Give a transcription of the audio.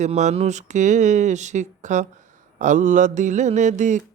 মানুষকে শিক্ষা আল্লাহ দিলেন।